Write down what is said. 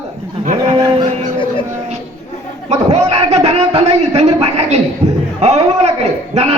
ಮತ್ತೆ ಹೋಗ್ಲಾರ್ಕ ದನ ತಂದ ಇಲ್ಲಿ ತಂದಿರ ಪಾಠ ಹಾಕಿಲ್ಲಿ. ಹೌದಲ್ಲ ಕಡೆ ದನ.